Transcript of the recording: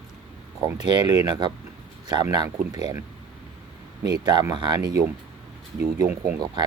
ของแท้เลยนะครับ สามนางคุณแผน เมตตามหานิยม อยู่ยงคงกระพัน